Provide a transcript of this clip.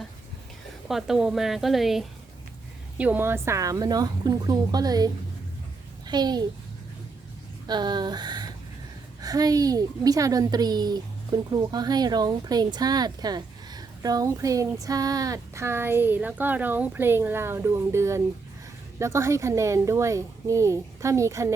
พอโตมาก็เลย อยู่ม.3 เนาะคุณครูก็เลย ให้ วิชาดนตรี คุณครูเขาให้ร้องเพลงชาติค่ะ ร้องเพลงชาติไทย แล้วก็ร้องเพลงลาวดวงเดือน แล้วก็ให้คะแนนด้วย นี่ถ้ามีคะแนน